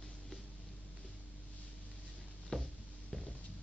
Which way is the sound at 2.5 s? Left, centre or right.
Centre.